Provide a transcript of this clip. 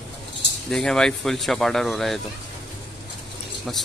देखें भाई फुल चपाटर हो रहा है तो बस।